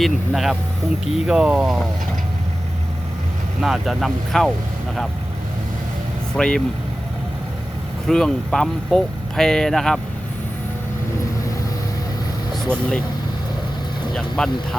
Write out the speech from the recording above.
นนะครับพรุ่งนี้ก็ น่าจะนำเข้านะครับ เฟรม เครื่องปั๊มโป๊ะแพนะครับ ส่วนเหล็ก อย่างบั้น